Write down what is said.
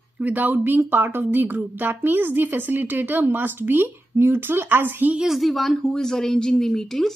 without being part of the group. That means the facilitator must be neutral, as he is the one who is arranging the meetings.